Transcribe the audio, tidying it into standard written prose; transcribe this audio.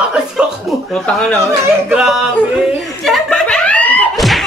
Puta ka na. Grabe.